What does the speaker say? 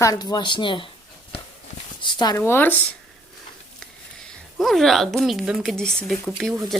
Kart właśnie Star Wars. Może albumik bym kiedyś sobie kupił, chociaż.